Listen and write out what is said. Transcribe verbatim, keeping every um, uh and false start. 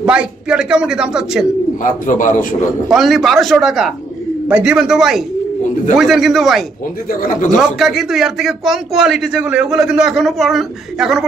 ভাই পেয়ারটা কেমন কি দাম চাচ্ছেন? মাত্র বারোশো টাকা। অনলি বারোশো টাকা। ভাই দিবেন তো ভাই? বুঝছেন কিন্তু ভাই, লক্কা কিন্তু এর থেকে কম কোয়ালিটি যেগুলো, ওগুলো কিন্তু এখনো এখনো।